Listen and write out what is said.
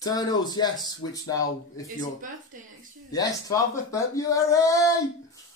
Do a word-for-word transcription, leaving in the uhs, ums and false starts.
Eternals, yes, which now, if you're... It's your birthday next year. Yes, twelfth of February!